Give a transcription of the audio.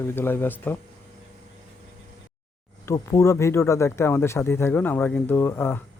ছবি তোলায় ব্যস্ত। তো পুরো ভিডিওটা দেখতে আমাদের সাথেই থাকুন। আমরা কিন্তু।